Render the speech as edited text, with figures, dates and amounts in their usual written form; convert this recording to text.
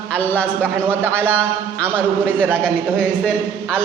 আল্লাহ সুবহানাহু ওয়া তাআলা আমার উপরে যে রাগান্বিত হয়েছেন,